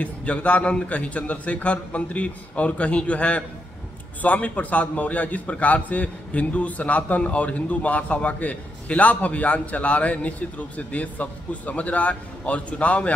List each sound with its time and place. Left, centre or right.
0.0 s a man's voice: left